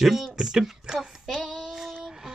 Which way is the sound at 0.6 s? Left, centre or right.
Centre.